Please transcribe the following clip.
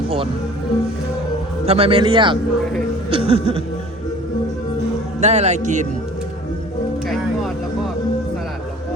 คนทำไมไม่เรียก ได้อะไรกิน ไก่ทอดแล้วก็สลัดแล้วก็